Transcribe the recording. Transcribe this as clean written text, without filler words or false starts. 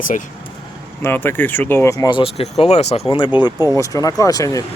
На таких чудових мазовських колесах вони були повністю накачані.